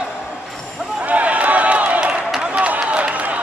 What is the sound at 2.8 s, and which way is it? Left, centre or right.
Run, right.